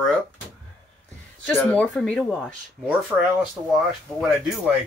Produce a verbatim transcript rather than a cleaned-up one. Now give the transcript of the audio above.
Up. Just more for me to wash. More for Alice to wash, but what I do like